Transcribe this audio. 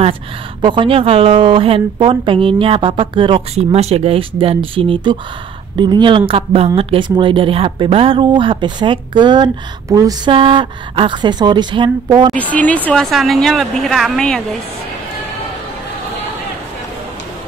Pokoknya kalau handphone pengennya apa-apa ke Roxy Mas ya guys. Dan di sini tuh dulunya lengkap banget guys, mulai dari HP baru, HP second, pulsa, aksesoris handphone. Di sini suasananya lebih rame ya guys.